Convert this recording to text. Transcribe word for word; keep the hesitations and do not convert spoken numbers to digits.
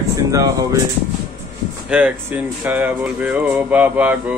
Vaccine দেওয়া হবে, vaccine খায়া বলবে ও বাবা গো।